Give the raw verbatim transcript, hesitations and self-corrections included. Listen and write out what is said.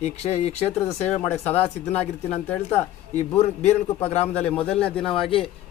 ಈ ಕ್ಷೇ ಈ ಕ್ಷೇತ್ರದ ಸೇವೆ ಮಾಡೋಕ್ಕೆ ಸದಾ ಸಿದ್ಧನಾಗಿರ್ತೀನಿ ಅಂತ ಹೇಳ್ತಾ ಈ ಬೂರ್ ಬೀರನಕುಪ್ಪ ಗ್ರಾಮದಲ್ಲಿ ಮೊದಲನೇ ದಿನವಾಗಿ.